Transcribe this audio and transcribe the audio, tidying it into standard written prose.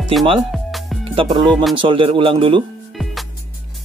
Optimal. Kita perlu mensolder ulang dulu.